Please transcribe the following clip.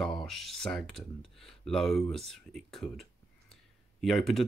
Moustache sagged and low as it could. He opened a